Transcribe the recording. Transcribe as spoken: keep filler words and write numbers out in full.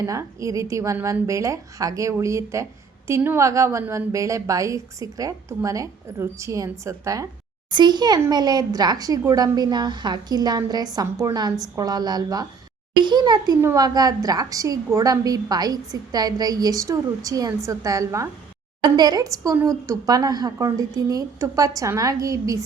ಈ ರೀತಿ ಒಂದು ಒಂದು ಬೇಳೆ ಹಾಗೆ ಉಳಿಯುತ್ತೆ. ತಿನ್ನುವಾಗ ಒಂದು ಒಂದು ಬೇಳೆ ಬಾಯಿಗೆ ಸಿಕ್ಕರೆ ತುಂಬಾ ರುಚಿ ಅನಿಸುತ್ತೆ. ಸಿಹಿ ಅಂದಮೇಲೆ ದ್ರಾಕ್ಷಿ ಗೋಡಂಬಿನ ಹಾಕಿಲ್ಲ ಅಂದರೆ ಸಂಪೂರ್ಣ ಅನ್ಸ್ಕೊಳ್ಳಲ್ಲ ಅಲ್ವಾ? ಸಿಹಿನ ತಿನ್ನುವಾಗ ದ್ರಾಕ್ಷಿ ಗೋಡಂಬಿ ಬಾಯಿಗೆ ಸಿಗ್ತಾ ಇದ್ರೆ ಎಷ್ಟು ರುಚಿ ಅನಿಸುತ್ತೆ ಅಲ್ವಾ? ಒಂದೆರಡು ಸ್ಪೂನು ತುಪ್ಪನ ಹಾಕ್ಕೊಂಡಿದ್ದೀನಿ. ತುಪ್ಪ ಚೆನ್ನಾಗಿ ಬಿಸಿ.